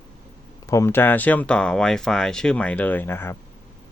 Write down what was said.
ผมจะเชื่อมต่อ Wi-Fi ชื่อใหม่เลยนะครับ